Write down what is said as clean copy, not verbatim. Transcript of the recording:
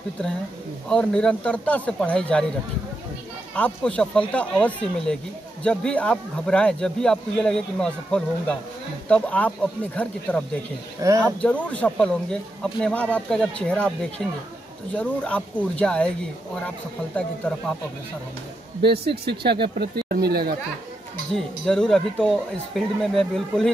रहें और निरंतरता से पढ़ाई जारी रखें, आपको सफलता अवश्य मिलेगी। जब भी आप घबराएं, जब भी आपको ये लगे कि मैं असफल होऊंगा, तब आप अपने घर की तरफ देखें, आप जरूर सफल होंगे। अपने माँ बाप का जब चेहरा आप देखेंगे तो ज़रूर आपको ऊर्जा आएगी और आप सफलता की तरफ आप अग्रसर होंगे। बेसिक शिक्षा के प्रति मिलेगा तो? जी ज़रूर, अभी तो इस फील्ड में मैं बिल्कुल ही।